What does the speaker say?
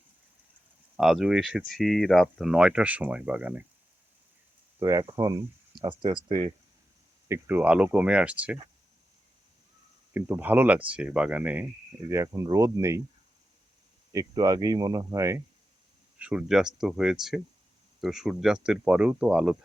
আজও এসেছি রাত 9টার সময় বাগানে। তো এখন আস্তে আস্তে একটু আলো কমে আসছে, কিন্তু ভালো লাগছে বাগানে। এই যে এখন রোদ নেই, একটু আগেই মনে হয় সূর্যাস্ত হয়েছে। তো সূর্যাস্তের পরেও তো আলো।